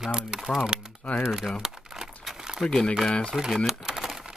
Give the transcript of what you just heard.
Without any problems. Alright, here we go. We're getting it, guys. We're getting it.